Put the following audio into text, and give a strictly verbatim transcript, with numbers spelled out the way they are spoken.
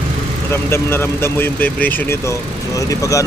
Ramdam na ramdam mo yung vibration nito. So hindi pa gaano.